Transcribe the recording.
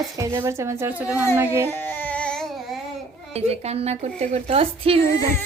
আজকে যাবার আমার ছোট ছোট মাম্মাকে এই যে কান্না করতে করতে অস্থির হয়ে যাচ্ছে।